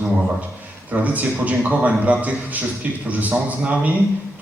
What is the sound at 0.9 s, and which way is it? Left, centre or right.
A man's voice, right.